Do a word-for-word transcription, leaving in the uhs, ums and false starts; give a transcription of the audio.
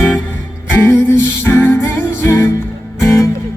Kiedyś nadejdzie.